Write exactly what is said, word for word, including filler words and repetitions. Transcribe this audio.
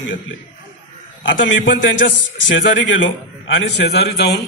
घेतले. आता मी पण त्यांच्या शेजारी गेलो आणि शेजारी जाऊन.